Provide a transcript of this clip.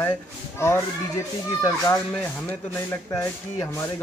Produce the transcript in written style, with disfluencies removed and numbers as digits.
है और बीजेपी की सरकार में हमें तो नहीं लगता है कि हमारे।